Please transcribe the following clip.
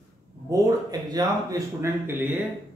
Board exam के student के लिए।